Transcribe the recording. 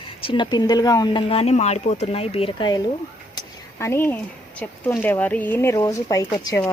చిన్న పిందెలుగా ఉండంగానే మాడిపోతున్నాయి బీరకాయలు అని చెప్తూ ఉండేవారు. ఈయన్ని రోజు పైకి వచ్చేవారు.